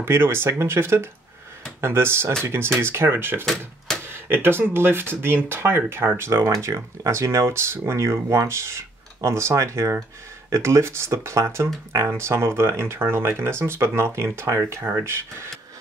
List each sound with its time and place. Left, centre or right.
0.0 s speech: right
3.4 s speech: centre
4.0 s speech: right
6.5 s speech: right